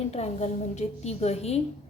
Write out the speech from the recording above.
Triangle म्हणजे तिघही.